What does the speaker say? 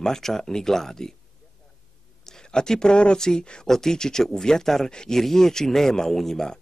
Mača ni gladi. A ti proroci otići će u vjetar i riječi nema u njima.